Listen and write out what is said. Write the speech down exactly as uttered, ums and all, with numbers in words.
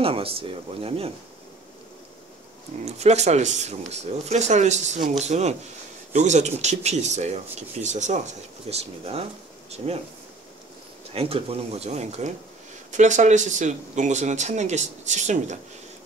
남았어요. 뭐냐면 음, flexor hallucis longus. Flexor hallucis longus는 여기서 좀 깊이 있어요. 깊이 있어서 다시 보겠습니다. 보시면 자, ankle 보는 거죠. Ankle. Flexor hallucis longus는 찾는 게 쉽습니다.